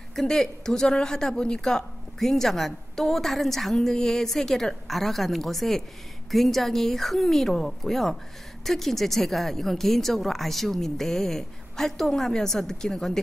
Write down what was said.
근데 도전을 하다 보니까 굉장한 또 다른 장르의 세계를 알아가는 것에 굉장히 흥미로웠고요. 특히 이제 제가 이건 개인적으로 아쉬움인데 활동하면서 느끼는 건데.